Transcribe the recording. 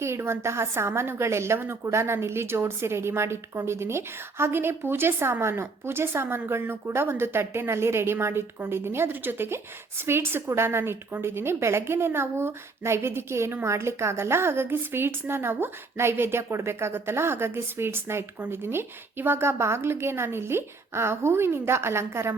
ಇಡುವಂತಹ ಸಾಮಾನುಗಳೆಲ್ಲವನ್ನು ಕೂಡ ನಾನಿಲ್ಲಿ ಜೋಡಿಸಿ ರೆಡಿ ಮಾಡಿ ಇಟ್ಕೊಂಡಿದ್ದೀನಿ. ಹಾಗೆಯೇ ಪೂಜೆ ಸಾಮಾನುಗಳನ್ನು ಕೂಡ ಒಂದು ತಟ್ಟೆನಲ್ಲಿ ರೆಡಿ ಮಾಡಿ ಇಟ್ಕೊಂಡಿದ್ದೀನಿ. ಅದ್ರ ಜೊತೆಗೆ ಸ್ವೀಟ್ಸ್ ಕೂಡ ನಾನು ಇಟ್ಕೊಂಡಿದ್ದೀನಿ. ಬೆಳಗ್ಗೆನೆ ನಾವು ನೈವೇದ್ಯಕ್ಕೆ ಏನು ಮಾಡಲಿಕ್ಕಾಗಲ್ಲ, ಹಾಗಾಗಿ ಸ್ವೀಟ್ಸ್ನ ನಾವು ನೈವೇದ್ಯ ಕೊಡಬೇಕಾಗುತ್ತಲ್ಲ, ಹಾಗಾಗಿ ಸ್ವೀಟ್ಸ್ನ ಇಟ್ಕೊಂಡಿದ್ದೀನಿ. ಇವಾಗ ಬಾಗಿಲಿಗೆ ನಾನಿಲ್ಲಿ ಹೂವಿನಿಂದ ಅಲಂಕಾರ.